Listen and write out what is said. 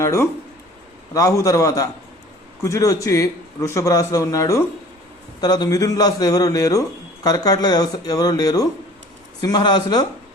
ఉన్నాడు. రాహు తర్వాత కుజుడు వచ్చి వృషభ రాశిలో ఉన్నాడు. తర్వాత మిథున రాశిలో ఎవరు లేరు. కర్కాటలో ఎవరు లేరు. సింహరాశిలో